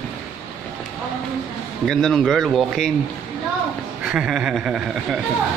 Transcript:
Ang ganda ng girl walking. No.